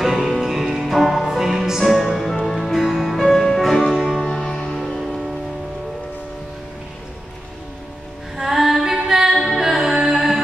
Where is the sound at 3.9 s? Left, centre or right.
Centre.